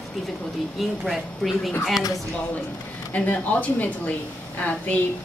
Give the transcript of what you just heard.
Difficulty in breathing and swallowing. And then ultimately, they